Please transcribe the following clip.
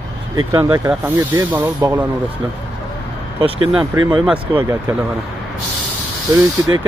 Ekrandagi raqamga bemalol bog'lanaverasizlar. Toshkentdan прямой Moskvaga, akalar, mana. 1 dekabr.